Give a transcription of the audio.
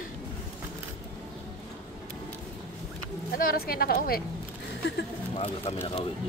Ano oras kayo nakauwi? Maaga kami nakauwi.